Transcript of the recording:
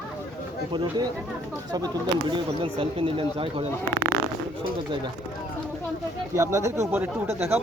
উপরে উঠে ছবি তুললেন, ভিডিও করলেন, সেলফি নিলেন, যাই করেন, খুব সুন্দর জায়গা। কি আপনাদেরকে উপরে একটু উঠে দেখাবো?